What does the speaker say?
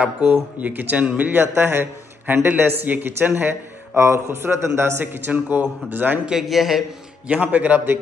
आपको ये किचन मिल जाता है। हैंडललेस ये किचन है और ख़ूबसूरत अंदाज से किचन को डिज़ाइन किया गया है। यहाँ पे अगर आप देख।